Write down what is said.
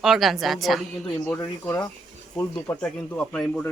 Organza, আচ্ছা। Body কিন্তু embroidery করা, ফুল দুপাট্টা কিন্তু আপনার এমব্রয়ডারি।